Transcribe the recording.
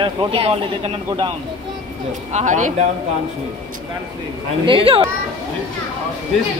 Floating only, they cannot go down. Yes. আহারে। Can't down, can't swim. Can't swim. And দেখেছো? This.